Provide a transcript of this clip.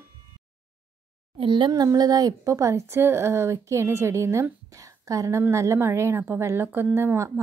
എല്ലാം നമ്മളിതാ ഇപ്പോൾ പറിച്ച് വെക്കുകയാണ് ചെടിയിൽ നിന്ന്. കാരണം നല്ല മഴയാണ്, അപ്പോൾ വെള്ളമൊക്കെ ഒന്ന്.